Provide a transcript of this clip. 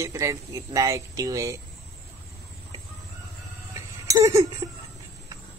Friends कितना active है।